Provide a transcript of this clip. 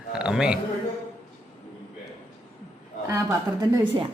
അമ്മേ. ആ പത്രത്തിന്റെ പൈസയാ.